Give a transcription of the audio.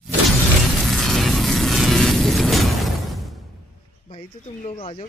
भाई तो तुम लोग आ जाओ।